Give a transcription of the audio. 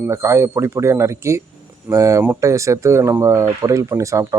இந்த காயை பொடி பொடியாக நறுக்கி இந்த முட்டையை சேர்த்து நம்ம பொரியல் பண்ணி சாப்பிட்டோம்.